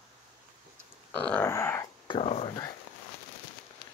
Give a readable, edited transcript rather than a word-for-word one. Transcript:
Ah, God.